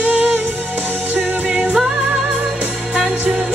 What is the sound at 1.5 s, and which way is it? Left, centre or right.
Music, right.